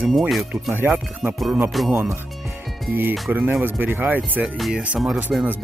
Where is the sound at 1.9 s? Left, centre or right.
Right.